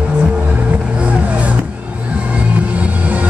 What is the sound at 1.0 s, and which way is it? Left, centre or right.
Vehicle, right.